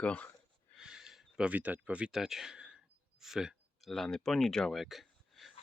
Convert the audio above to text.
Powitać, powitać w lany poniedziałek.